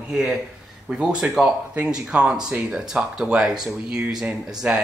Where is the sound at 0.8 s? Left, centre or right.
Centre.